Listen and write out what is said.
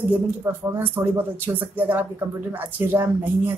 Gaming की performance थोड़ी बहुत अच्छी हो सकती है अगर आपके कंप्यूटर में अच्छी रैम नहीं है।